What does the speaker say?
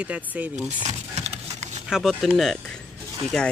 That savings. How about the Nook, you guys?